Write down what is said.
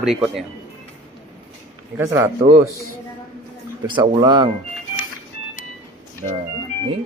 Berikutnya. Ini kan 100. Periksa ulang. Nah, ini.